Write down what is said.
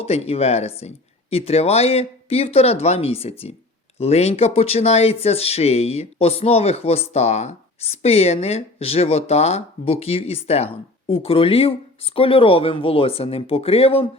Жовтень і вересень і триває 1,5-2 місяці. Линька починається з шиї, основи хвоста, спини, живота, боків і стегон. У кролів з кольоровим волосяним покривом.